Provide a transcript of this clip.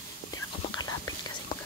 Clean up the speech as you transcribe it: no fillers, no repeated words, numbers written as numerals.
Hindi ako makalapit kasi.